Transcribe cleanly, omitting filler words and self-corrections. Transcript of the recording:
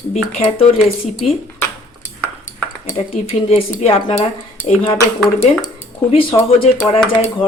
বিখ্যাত রেসিপি, একটা tiffin recipe. আপনারা এইভাবে করবেন, খুবই সহজে করা যায়।